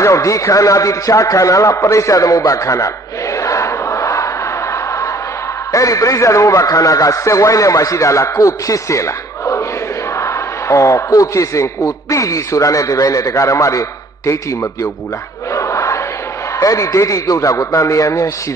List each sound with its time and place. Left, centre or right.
0.0 s a man's voice: left
3.4 s battle cry: left
5.7 s a man's voice: left
15.5 s crowd: left
16.5 s a man's voice: left